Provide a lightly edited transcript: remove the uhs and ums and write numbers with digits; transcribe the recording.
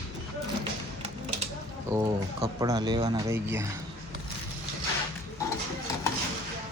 ઓ, કપડાં લેવાના રહી ગયા.